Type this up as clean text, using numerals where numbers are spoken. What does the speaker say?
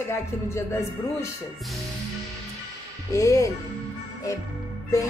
Chegar aqui no Dia das Bruxas, ele é bem